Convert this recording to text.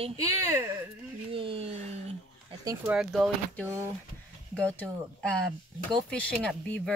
Yay. I think we're going to go fishing at Beaver.